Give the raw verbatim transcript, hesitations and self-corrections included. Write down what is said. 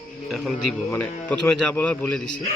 এখন দিব, মানে প্রথমে যা বলার বলে দিছি।